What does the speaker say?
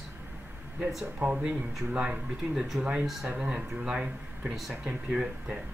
That's probably in July, between the July 7 and July 22nd period that